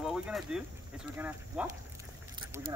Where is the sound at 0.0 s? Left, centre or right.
Centre.